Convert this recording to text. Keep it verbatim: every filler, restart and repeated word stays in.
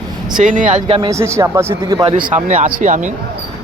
সেই নিয়ে আজকে আমি এসেছি আব্বাস সিদ্দিকী বাড়ির সামনে আছি আমি।